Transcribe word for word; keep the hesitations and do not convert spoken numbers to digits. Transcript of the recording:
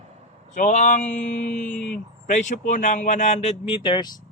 So ang presyo po ng one hundred meters.